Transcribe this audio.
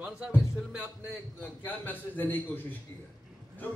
चौहान साहब, इस फिल्म में आपने क्या मैसेज देने की कोशिश की है? जो।